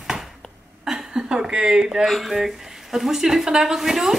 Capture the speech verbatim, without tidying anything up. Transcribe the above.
Oké, duidelijk. Wat moesten jullie vandaag ook weer doen?